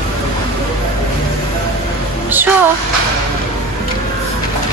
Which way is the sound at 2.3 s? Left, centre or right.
Centre.